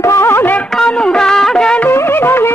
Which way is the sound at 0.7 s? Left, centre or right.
Centre.